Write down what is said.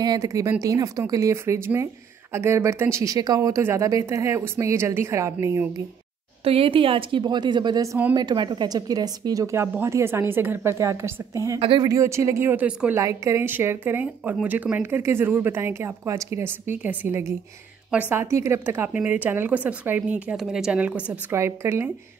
हैं तकरीबन 3 हफ्तों के लिए फ्रिज में। अगर बर्तन शीशे का हो तो ज़्यादा बेहतर है, उसमें ये जल्दी ख़राब नहीं होगी। तो ये थी आज की बहुत ही ज़बरदस्त home made tomato ketchup की रेसिपी, जो कि आप बहुत ही आसानी से घर पर तैयार कर सकते हैं। अगर वीडियो अच्छी लगी हो तो इसको लाइक करें, शेयर करें और मुझे कमेंट करके ज़रूर बताएं कि आपको आज की रेसिपी कैसी लगी। और साथ ही अगर अब तक आपने मेरे चैनल को सब्सक्राइब नहीं किया तो मेरे चैनल को सब्सक्राइब कर लें।